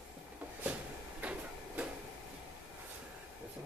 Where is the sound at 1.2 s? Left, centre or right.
Right.